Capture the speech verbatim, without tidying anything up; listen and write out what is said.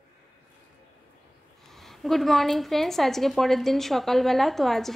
Good morning friends, আজকে পরের দিন সকালবেলা। তো আজকে।